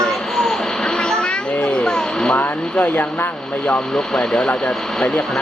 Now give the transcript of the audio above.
นี่มันก็ยังนั่งไม่ยอมลุกไป เดี๋ยวเราจะไปเรียกพนัก